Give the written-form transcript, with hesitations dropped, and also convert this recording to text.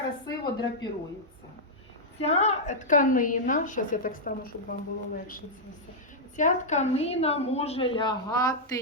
Красиво драпірується. Ця тканина, зараз я так стану, щоб вам було легше це все. Ця тканина може лягати.